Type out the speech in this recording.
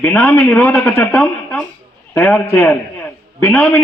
బినామీ నిరోధక చట్టం తయారు చేయాలి. బినామీ.